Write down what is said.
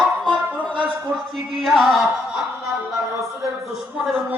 মোহাব্বত প্রকাশ করতে গিয়া আল্লাহ আল্লাহর রাসূলের দুশমনের।